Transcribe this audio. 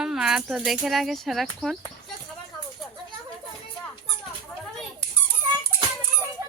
মা তো দেখে রাখে সারাক্ষণ।